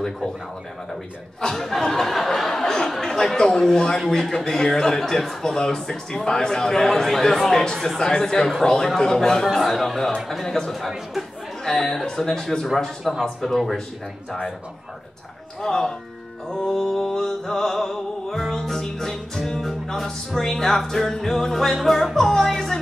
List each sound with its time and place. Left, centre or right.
1.4 s a sound: centre
4.1 s a man's voice: centre
11.6 s a man's voice: centre
15.6 s a man's voice: centre